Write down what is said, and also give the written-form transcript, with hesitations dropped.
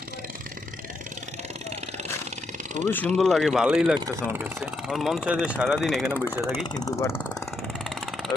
খুবই সুন্দর লাগে, ভালোই লাগতেছে আমার কাছে। আমার মন চায় যে সারাদিন এখানে বসে থাকি, কিন্তু বাট।